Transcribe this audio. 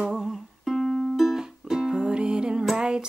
We put it in writing.